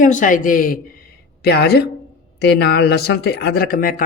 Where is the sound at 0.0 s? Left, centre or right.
Left.